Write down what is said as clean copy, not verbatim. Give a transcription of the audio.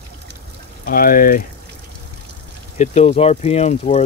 I hit those RPMs where